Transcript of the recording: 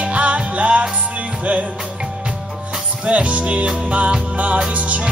I like sleeping, especially in my mother's chair.